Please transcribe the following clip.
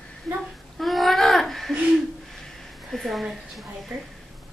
No. Why not? Because it'll make you too hyper.